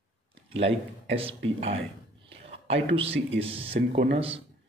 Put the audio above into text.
Like SPI, I2C is synchronous.